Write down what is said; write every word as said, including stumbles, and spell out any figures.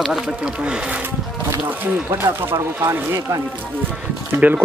घर बच्चा पैन खबरां वड्डा कब्रिस्तान है कहानी। बिल्कुल।